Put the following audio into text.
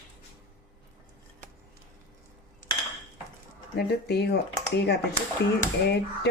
എന്നിട്ട് തീ കത്തിച്ച് തീ ഏറ്റവും